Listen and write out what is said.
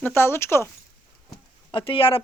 Наталочко, а ти, Яра,